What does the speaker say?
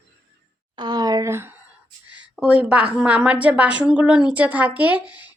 আর ওই মামার যে বাসনগুলো নিচে থাকে।